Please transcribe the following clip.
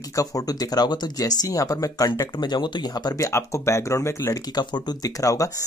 का फोटो दिख रहा होगा। तो जैसे ही यहाँ पर मैं कॉन्टैक्ट में जाऊंगा तो यहाँ पर भी आपको बैकग्राउंड में एक लड़की का फोटो दिख रहा होगा।